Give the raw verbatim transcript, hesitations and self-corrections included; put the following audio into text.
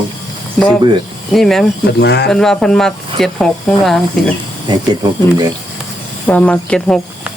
บ่ ซื้อเบื่อ นี่แหม่ เพิ่นมา เพิ่นว่าเพิ่นมักเจ็ดหกเพิ่นว่าจังซี่ ในเจ็ดหกเลย ว่ามักเจ็ดหก